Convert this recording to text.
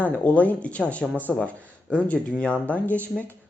Yani olayın iki aşaması var. Önce dünyandan geçmek,